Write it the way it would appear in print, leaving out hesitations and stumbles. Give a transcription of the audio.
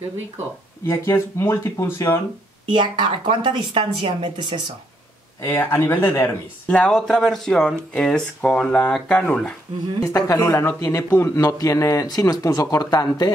Qué rico. Y aquí es multipunción. ¿Y a cuánta distancia metes eso? A nivel de dermis. La otra versión es con la cánula. Esta cánula no tiene, sí, no es punzo cortante.